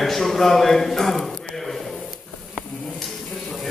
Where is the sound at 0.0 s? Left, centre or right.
Centre.